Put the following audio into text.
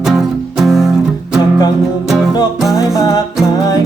ท่ามกลางหมู่มวลดอกไม้มากมาย